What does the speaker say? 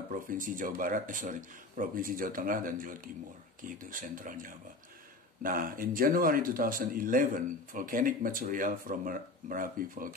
Provinsi Jawa Barat, sorry, Provinsi Jawa Tengah dan Jawa Timur, gitu, Central Java. Nah, in January 2011, volcanic material from Merapi.